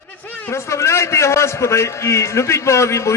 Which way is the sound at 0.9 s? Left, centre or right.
Left.